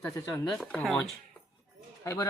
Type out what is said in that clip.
त्याच्या अंदर वॉच काय बरं.